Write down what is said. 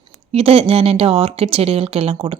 ഇത് ഞാൻ എന്റെ ഓർക്കിഡ് ചെടികൾക്കെല്ലാം കൊടുക്കും.